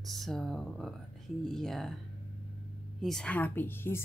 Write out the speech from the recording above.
So he's happy. He's